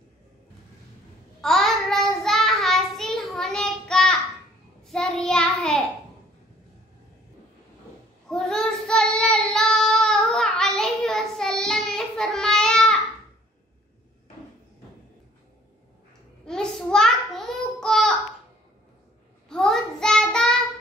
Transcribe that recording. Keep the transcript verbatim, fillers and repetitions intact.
और रज़ा हासिल होने का ज़रिया है। हुज़ूर सल्लल्लाहु अलैहि वसल्लम ने फरमाया, मिसवाक मुंह को बहुत ज़्यादा।